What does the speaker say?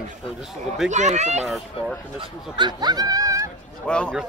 This was a big game for Myers Park, and this was a big win. Well, your